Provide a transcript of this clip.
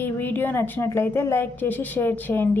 ఈ వీడియో నచ్చినట్లయితే లైక్ చేసి షేర్ చేయండి.